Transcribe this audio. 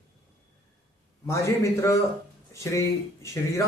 माझे मित्र श्री श्रीराम.